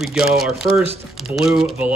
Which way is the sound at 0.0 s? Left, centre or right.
Centre.